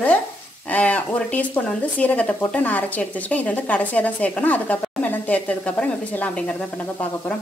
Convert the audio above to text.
ஒரு டீஸ்பூன் வந்து சீரகத்தை போட்டு நான் அரைச்சி எடுத்து வச்சுருக்கேன். இது வந்து கடைசியாக தான் சேர்க்கணும். அதுக்கப்புறம் எல்லாம் சேர்த்ததுக்கப்புறம் எப்படி செய்யலாம் அப்படிங்கிறத இப்போ நம்ம பார்க்க போகிறோம்.